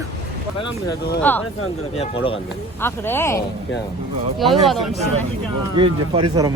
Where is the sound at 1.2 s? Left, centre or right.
Centre.